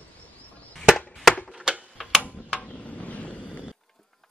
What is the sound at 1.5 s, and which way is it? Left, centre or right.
Tick-tock, right.